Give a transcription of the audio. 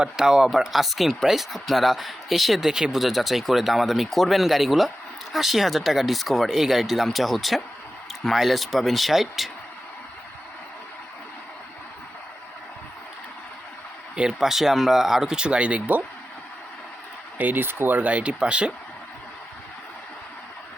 তাও আবার asking price, আপনারা এসে দেখে বুঝে যাচাই করে দামাদামি করবেন গাড়িগুলো। 80,000 টাকা ডিসকভার এই গাড়িটির দাম চাওয়া হচ্ছে, মাইলেজ পাবেন 60। এর পাশে আমরা আরও কিছু গাড়ি দেখব। এই ডিসকভার গাড়িটির পাশে।